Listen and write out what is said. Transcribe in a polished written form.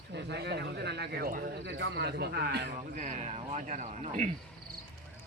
ဆိုင်ကယ်နဲ့ ဦးဇင်းလက်က ဦးဇင်းကျောင်းမှာ ဆုံးစား ဦးဇင်းဟောကြတော့နော်။